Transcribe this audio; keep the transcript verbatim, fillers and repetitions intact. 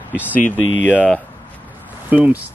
You see the uh, boom